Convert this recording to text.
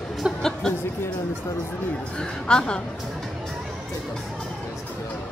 Pensé que era en Estados Unidos. Ajá.